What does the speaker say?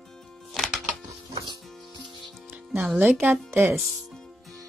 Now look at this.